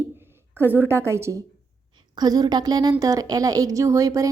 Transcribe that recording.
खजूर टाकायची. खजूर टाकल्यानंतर याला एकजीव होईपर्यंत.